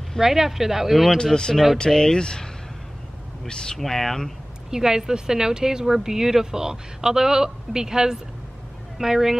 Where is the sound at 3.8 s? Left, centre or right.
Centre.